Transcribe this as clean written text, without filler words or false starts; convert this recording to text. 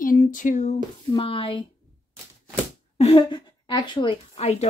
Into my, actually, I don't.